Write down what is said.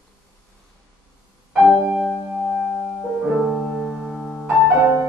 (no speech)